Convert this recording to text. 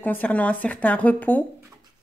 Concernant un certain repos.